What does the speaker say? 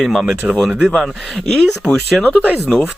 Mamy czerwony dywan i spójrzcie, no tutaj znów.